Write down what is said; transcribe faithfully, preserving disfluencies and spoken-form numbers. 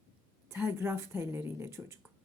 Telgraf telleriyle çocuk.